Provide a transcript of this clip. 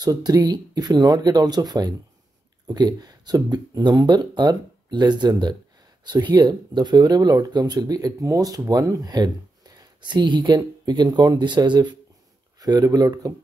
So 3, if you will not get also fine. Okay, so number are less than that. So here the favorable outcomes will be at most one head. See, we can count this as a favorable outcome.